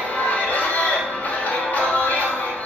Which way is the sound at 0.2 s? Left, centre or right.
Left.